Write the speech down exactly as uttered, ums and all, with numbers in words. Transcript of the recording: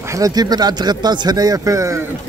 حنا ديما عند الغطاس هنايا في.